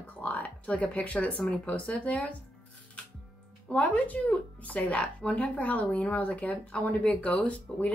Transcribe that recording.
Clot to like a picture that somebody posted of theirs. Why would you say that? One time for Halloween when I was a kid, I wanted to be a ghost, but we